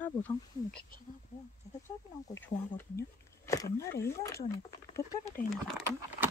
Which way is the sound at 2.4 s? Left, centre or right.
Centre.